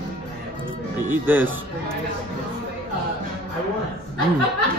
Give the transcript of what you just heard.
You eat this.